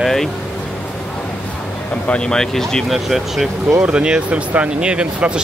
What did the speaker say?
Tam pani ma jakieś dziwne rzeczy. Kurde, nie jestem w stanie, nie wiem, na co.